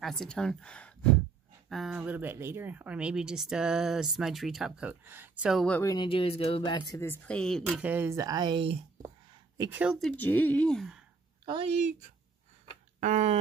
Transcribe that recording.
Acetone a little bit later, or maybe just a smudge-free top coat. So what we're going to do is go back to this plate because I killed the G. Like,